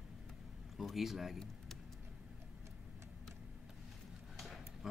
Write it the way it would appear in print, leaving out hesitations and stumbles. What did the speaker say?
Oh, he's lagging.